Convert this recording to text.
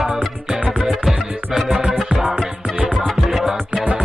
Tausend gelbe Tennisbälle schlagen sie von ihrer Kelle.